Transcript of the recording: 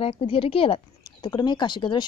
විදිහට කියලා. එතකොට මේ කශිකදර.